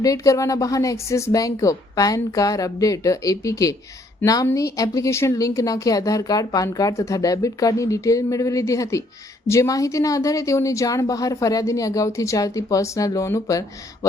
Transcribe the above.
Update કરવાના બહાને Axis Bank PAN card update APK નામની એપ્લિકેશન લિંક નાખી આધાર card, PAN card તથા ડેબિટ કાર્ડની ડિટેલ મેળવી લીધી હતી. જે માહિતીના આધારે તેઓની જાણ બહાર ફરિયાદીની અગાઉથી ચાલતી પર્સનલ લોન ઉપર.